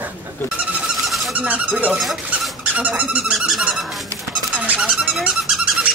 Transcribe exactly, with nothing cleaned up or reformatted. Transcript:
Was not for years. Okay. He worked in the um, N F L for years.